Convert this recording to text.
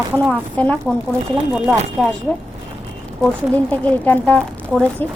এখনও আসছে না, ফোন করেছিলাম, বললো আজকে আসবে। পরশু দিন থেকে রিটার্নটা করেছি।